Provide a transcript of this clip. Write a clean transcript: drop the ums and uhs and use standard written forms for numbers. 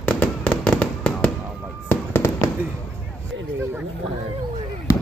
I don't like.